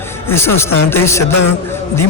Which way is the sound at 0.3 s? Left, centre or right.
Centre.